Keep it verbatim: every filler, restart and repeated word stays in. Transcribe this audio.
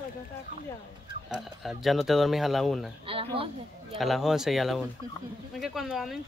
Ah, ah, ya no te dormís a la una. A las once. A las once y a la una. Es que cuando ando en